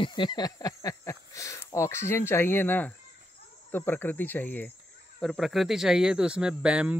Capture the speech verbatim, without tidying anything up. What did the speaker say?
Oxygen चाहिए ना तो प्रकृति चाहिए, और प्रकृति चाहिए तो उसमें बैम्बू।